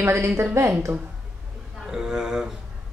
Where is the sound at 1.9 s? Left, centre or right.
Centre.